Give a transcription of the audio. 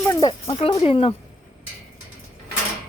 ഉണ്ട് മക്കളവിടെ ഇരുന്നോ.